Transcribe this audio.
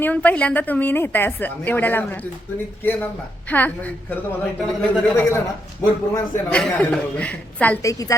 येऊन पहिल्यांदा तुम्ही नेताय असं एवढ्या लांब. तिथून इतके येणार ना. तुम्ही खरं तुम्हाला व्हिडिओ गेला ना, भरपूर माणसं येणार आम्ही आलेलो बघून. चालतंय की.